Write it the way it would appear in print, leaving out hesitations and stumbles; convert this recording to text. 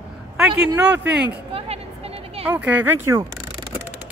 I get nothing. Go ahead and spin it again. Okay, thank you.